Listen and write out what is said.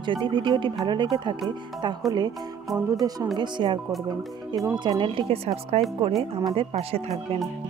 যদি ভিডিওটি ভালো লেগে থাকে তাহলে বন্ধুদের সঙ্গে শেয়ার করবেন এবং চ্যানেলটিকে সাবস্ক্রাইব করে আমাদের পাশে থাকবেন।